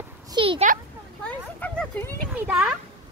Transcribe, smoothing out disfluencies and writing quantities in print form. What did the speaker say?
시작! 저는 시청자 주민입니다.